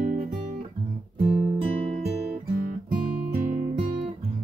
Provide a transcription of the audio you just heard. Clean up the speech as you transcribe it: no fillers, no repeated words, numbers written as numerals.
(no speech)